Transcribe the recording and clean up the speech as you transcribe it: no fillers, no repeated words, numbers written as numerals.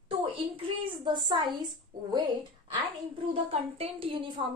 To increase the size, weight and improve the content uniformity.